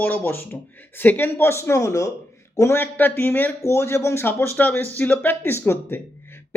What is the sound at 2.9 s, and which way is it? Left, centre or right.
Speech, left.